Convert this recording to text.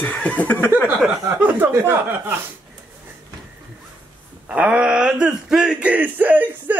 What the fuck? Ah, the spooky sexy!